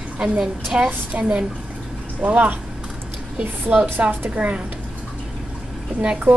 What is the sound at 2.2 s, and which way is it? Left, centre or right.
A woman's voice, right.